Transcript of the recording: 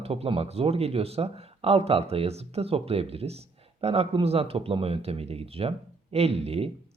Toplamak zor geliyorsa alt alta yazıp da toplayabiliriz. Ben aklımızdan toplama yöntemiyle gideceğim. 50,